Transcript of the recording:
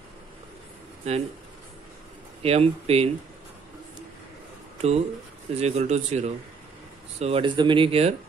And M pin 2 is equal to 0. So what is the meaning here?